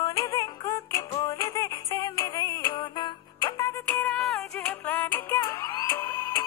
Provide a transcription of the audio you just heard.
बोल दे, खुल के बोल दे, सहम रही हो ना, बता दे तेरा आज है प्लान क्या।